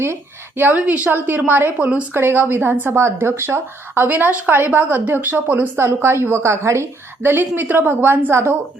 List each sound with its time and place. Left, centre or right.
0.0 s a woman's voice: right
0.8 s speech: centre
1.8 s a woman's voice: centre
2.1 s a woman's voice: right